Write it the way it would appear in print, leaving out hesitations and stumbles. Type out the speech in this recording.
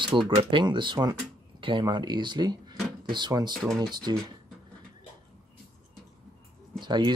Still gripping. This one came out easily. This one still needs to. So I use